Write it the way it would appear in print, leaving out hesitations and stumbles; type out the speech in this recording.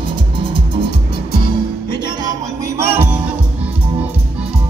Ella en mi manito.